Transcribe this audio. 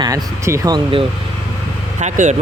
หาที่ห้องดู ถ้าเกิด